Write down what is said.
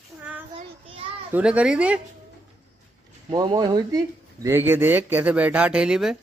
हाँ, करी थी यार। तूने करी थी? मोह मोह हुई थी? देख ये देख कैसे बैठा ठेली पे।